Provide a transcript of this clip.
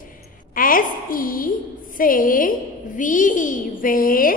S E से V E वे।